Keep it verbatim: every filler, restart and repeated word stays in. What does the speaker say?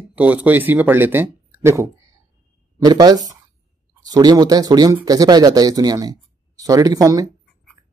तो उसको इसी में पढ़ लेते हैं। देखो मेरे पास सोडियम होता है, सोडियम कैसे पाया जाता है इस दुनिया में? सॉलिड की फॉर्म में।